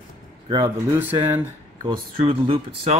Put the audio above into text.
Grab the loose end, goes through the loop itself.